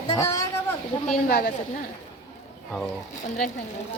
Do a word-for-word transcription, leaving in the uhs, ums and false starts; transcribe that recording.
त्याचे तीन भाग असतात ना. हो. पंधराशे सांगितलं.